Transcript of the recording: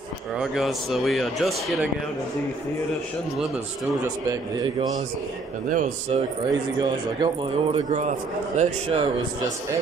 Alright guys, so we are just getting out of the theatre. Shin Lim is still just back there, guys. And that was so crazy, guys. I got my autograph. That show was just